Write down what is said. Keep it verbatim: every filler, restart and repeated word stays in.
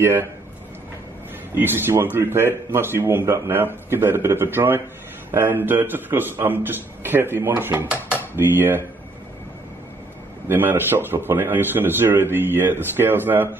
Yeah, E sixty-one group head, nicely warmed up now. Give that a bit of a dry. And uh, just because I'm just carefully monitoring the uh, the amount of shots we're pulling, I'm just gonna zero the, uh, the scales now.